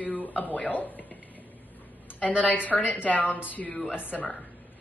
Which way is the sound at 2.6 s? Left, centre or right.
Left.